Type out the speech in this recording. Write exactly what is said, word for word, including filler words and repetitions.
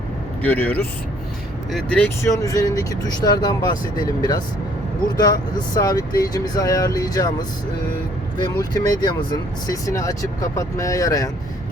Görüyoruz. E, direksiyon üzerindeki tuşlardan bahsedelim biraz. Burada hız sabitleyicimizi ayarlayacağımız e, ve multimedyamızın sesini açıp kapatmaya yarayan.